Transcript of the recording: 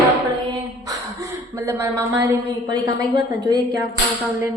આપણે મતલબ મારા મામા મેં પડીકા માંગ્યા હતા, જોઈએ કે આ કામ કામ લઈને.